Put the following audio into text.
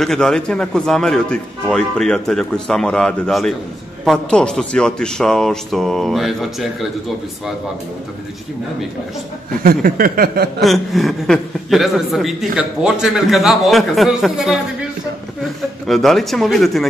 Čekaj, da li ti je neko zamerio tih tvojih prijatelja koji samo rade, da li... Pa to što si otišao, što... Ne, jedva čekali da dobiju sva 2 minuta, međutim, nema ih nešto. Ja ne znam, sam bitniji kad počnem ili kad dam otkaz, znaš što da radim više? Da li ćemo videti